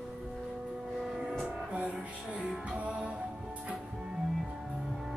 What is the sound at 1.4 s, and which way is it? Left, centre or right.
Music, right.